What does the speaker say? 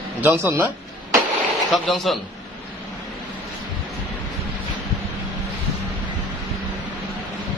Johnson না? সব Johnson.